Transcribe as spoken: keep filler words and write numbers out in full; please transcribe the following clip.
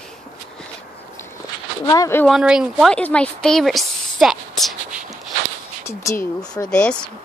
You might be wondering, what is my favorite set to do for this?